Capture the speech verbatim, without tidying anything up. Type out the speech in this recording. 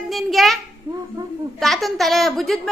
ನಿನ್ಗೆ ತಾತನ ತಲೆ ಭುಜದ.